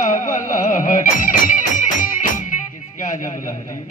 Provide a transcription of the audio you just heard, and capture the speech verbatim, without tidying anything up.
लहरी, किसका जब लहरी।